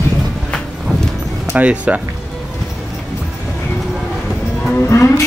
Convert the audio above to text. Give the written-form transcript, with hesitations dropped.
Ahí está.